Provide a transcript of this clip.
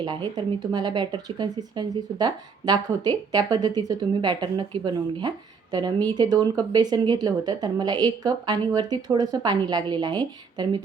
आहे. तर मी तुम्हाला बॅटरची कन्सिस्टन्सीसुद्धा दाखवते, त्या पद्धतीचं तुम्ही बॅटर नक्की बनवून घ्या. तर मी इथे 2 कप बेसन घेतलं होतं, तर मला 1 कप आणि वरती थोडंसं पाणी लागलेलं आहे. तर मी